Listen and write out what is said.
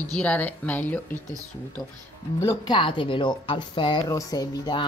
Girare meglio il tessuto. Bloccatevelo al ferro se vi dà